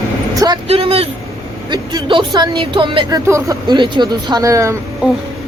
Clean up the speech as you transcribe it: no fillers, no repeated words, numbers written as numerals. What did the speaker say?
Traktörümüz 390 Nm tork üretiyordu sanırım. Oh.